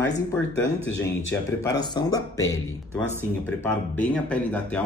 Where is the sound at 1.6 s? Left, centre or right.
Centre.